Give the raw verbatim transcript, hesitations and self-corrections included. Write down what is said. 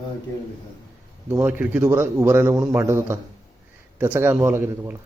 तुम्हाला खिडकीत उभं रा- उभं राहिलं म्हणून भांडत होता, त्याचा काय अनुभव आला की नाही तुम्हाला?